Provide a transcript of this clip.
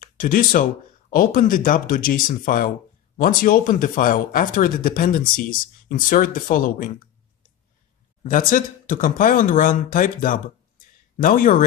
To do so, open the dub.json file. Once you open the file, after the dependencies, insert the following. That's it. To compile and run, type dub. Now you're